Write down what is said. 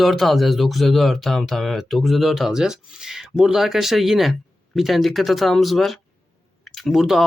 4 alacağız. 9'a 4. Tamam, evet. 9'a 4 alacağız. Burada arkadaşlar yine bir tane dikkat hatamız var. Burada.